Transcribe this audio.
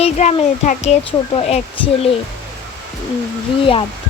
এই গ্রামে থাকে ছোট এক ছেলে রিয়াদ।